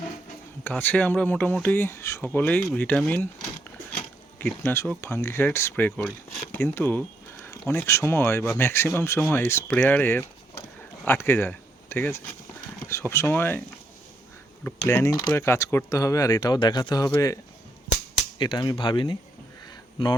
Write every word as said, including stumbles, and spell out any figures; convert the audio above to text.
গাছে আমরা মোটামুটি সকলেই ভিটামিন, কীটনাশক, ফাঙ্গিসাইড স্প্রে করি, কিন্তু অনেক সময় বা ম্যাক্সিমাম সময় স্প্রেয়ারের আটকে যায়, ঠিক আছে। সবসময় একটু প্ল্যানিং করে কাজ করতে হবে, আর এটাও দেখাতে হবে, এটা আমি ভাবিনি।